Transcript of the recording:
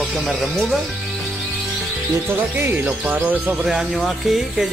Que me remudan. Y esto de aquí, los paros de sobreaños aquí, que